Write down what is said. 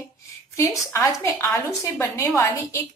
friends, आज मैं आलू से बनने वाली एक